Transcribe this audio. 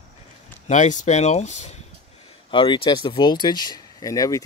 Nice panels. I already tested the voltage and everything.